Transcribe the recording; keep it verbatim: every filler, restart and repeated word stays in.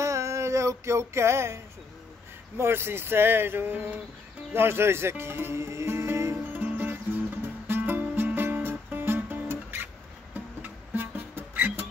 É o que eu quero, amor sincero, nós dois aqui.